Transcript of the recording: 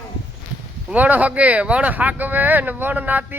વણ હગે વણ હાકવે ને વણ નાતી.